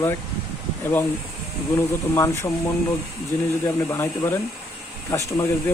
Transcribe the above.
এবং গুণগত মানসম্পন্ন জিনিস যদি আপনি বানাইতে পারেন, কাস্টমারকে যদি।